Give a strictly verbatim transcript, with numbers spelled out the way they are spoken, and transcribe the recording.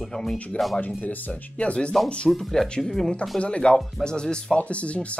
Realmente gravar de interessante. E às vezes dá um surto criativo e vem muita coisa legal, mas às vezes falta esses insights.